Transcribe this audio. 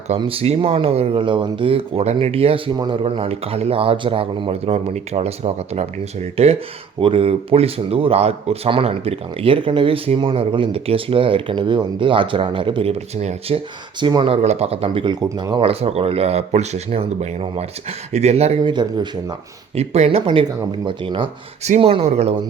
வணக்கம். சீமானவர்களை வந்து உடனடியாக சீமானவர்கள் நாளைக்கு காலையில் ஆஜராகணும் 11 மணிக்கு வளசரவாக்கத்தில் அப்படின்னு சொல்லிட்டு ஒரு போலீஸ் வந்து ஒரு சம்மன் அனுப்பியிருக்காங்க. ஏற்கனவே சீமானவர்கள் இந்த கேஸில் ஏற்கனவே வந்து ஆஜரானார், பெரிய பிரச்சனையாச்சு. சீமானவர்களை பார்க்க தம்பிகள் கூட்டினாங்க, வளசரவாக்கம் போலீஸ் ஸ்டேஷனே வந்து பயங்கரமாக மாறிச்சு. இது எல்லாருக்குமே தெரிஞ்ச விஷயம்தான். இப்போ என்ன பண்ணியிருக்காங்க அப்படின்னு பார்த்தீங்கன்னா, சீமானவர்களை வந்து